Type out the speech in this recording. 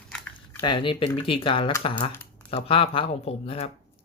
แต่นี่เป็นวิธีการรักษาสภาพพระของผมนะครับ